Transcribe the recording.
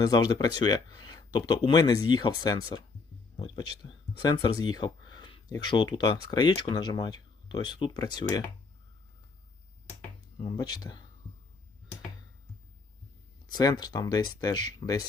Не завжди працює. Тобто у мене з'їхав сенсор. Ось бачите, сенсор з'їхав. Якщо тут з краєчку нажимати, то ось тут працює. Вон, бачите? Центр там десь теж, десь.